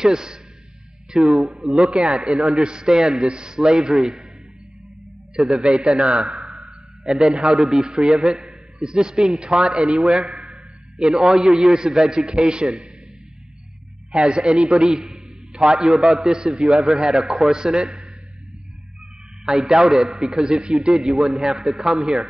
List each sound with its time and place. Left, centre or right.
0.0 s a man's voice: centre
5.3 s a man's voice: centre
6.1 s a sound: centre
7.1 s a man's voice: centre
7.5 s a man's voice: centre
7.8 s a man's voice: centre
8.1 s a man's voice: centre
8.4 s a man's voice: centre
14.1 s a man's voice: centre
19.4 s a man's voice: centre